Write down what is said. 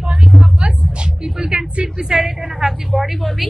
Warming purpose, people can sit beside it and have the body warming.